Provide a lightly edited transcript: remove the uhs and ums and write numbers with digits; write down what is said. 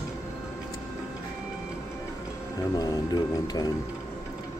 Come on, do it one time.